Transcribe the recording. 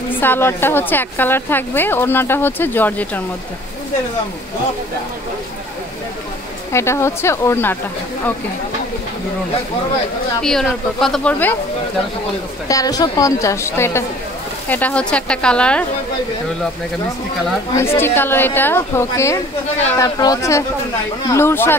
সালোয়ারটা হচ্ছে এক কালার থাকবে, ওড়নাটা হচ্ছে জর্জেটের মধ্যে। এটা হচ্ছে ওড়নাটা। ওকে, পিওরের উপর কত পড়বে? 1350। তো এটা হচ্ছে একটা কালার, এটা হলো আপনাকে মিষ্টি কালার, মিষ্টি কালার এটা। ওকে, তারপর হচ্ছে ব্লুর সাথে।